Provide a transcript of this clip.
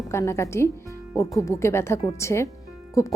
কান্নাকাটি, ওর খুব বুকে ব্যথা করছে, খুব।